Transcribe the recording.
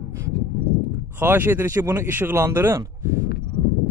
Xahiş edirik ki, bunu işıqlandırın.